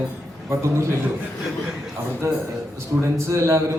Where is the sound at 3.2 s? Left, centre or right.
Right.